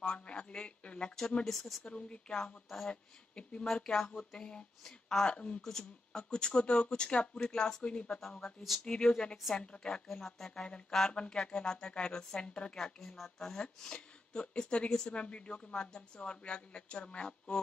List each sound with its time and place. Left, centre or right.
0.0 s speech: centre
1.9 s speech: centre
5.6 s speech: centre
8.2 s speech: centre
12.7 s speech: centre